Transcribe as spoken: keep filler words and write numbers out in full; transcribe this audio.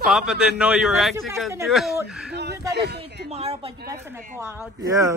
Papa didn't know you were actually gonna do it. Go, we're gonna do it tomorrow, but you guys gonna go out. Yeah.